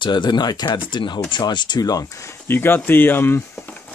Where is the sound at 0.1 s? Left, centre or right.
Left.